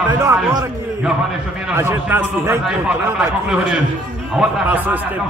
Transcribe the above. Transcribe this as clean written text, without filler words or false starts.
Melhor agora que a gente está se reencontrando aqui, né? Passou esse tempo.